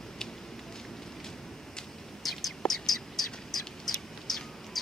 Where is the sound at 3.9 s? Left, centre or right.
Centre.